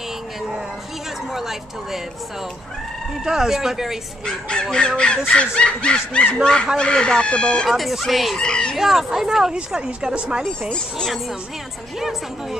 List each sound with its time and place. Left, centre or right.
1.3 s speech: centre
3.3 s speech: centre
4.3 s speech: centre
7.6 s speech: centre
8.4 s speech: centre
8.7 s speech: centre
12.0 s speech: centre